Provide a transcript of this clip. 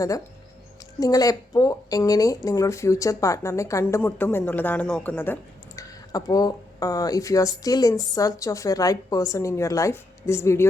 നിങ്ങൾ എപ്പോൾ എങ്ങനെ നിങ്ങളുടെ ഫ്യൂച്ചർ പാർട്ട്ണറിനെ കണ്ടുമുട്ടും എന്നുള്ളതാണ് നോക്കുന്നത്. അപ്പോൾ if you are still in search of a right person in your life, this video.